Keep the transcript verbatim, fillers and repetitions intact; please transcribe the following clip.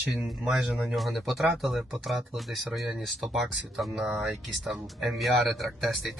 Майже на нього не потратили, потратили десь в районі сто баксів там на якісь там M V R, drug test и.